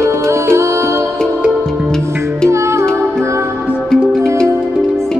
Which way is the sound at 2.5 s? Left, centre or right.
Right.